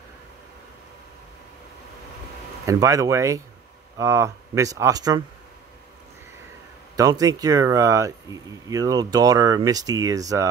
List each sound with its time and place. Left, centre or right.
2.6 s speech: centre
7.0 s speech: centre